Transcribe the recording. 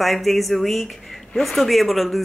5 days a week, you'll still be able to lose.